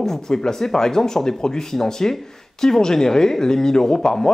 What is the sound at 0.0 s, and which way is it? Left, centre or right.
Speech, centre.